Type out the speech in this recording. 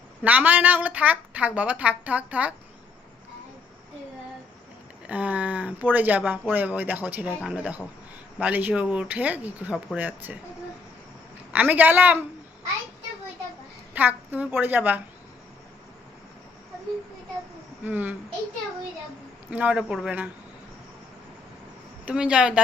নামায় না ওগুলো, থাক থাক বাবা, থাক থাক থাক। পড়ে যাবা, পড়ে যাবা। ওই দেখো ছেলের কাণ্ড দেখো, বালিশে উঠে কি সব করে যাচ্ছে। আমি গেলাম, থাক, তুমি পড়ে যাবা। না, ওটা পড়বে না, তুমি যাও।